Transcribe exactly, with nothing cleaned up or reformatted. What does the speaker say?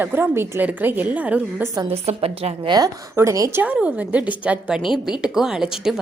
ரகுராம் வீட்டில் இருக்கிற எல்லாரும் ரொம்ப சந்தோஷப்படுறாங்க. உடனே சாருவை வந்து டிஸ்சார்ஜ் பண்ணி வீட்டுக்கும் அழைச்சிட்டு.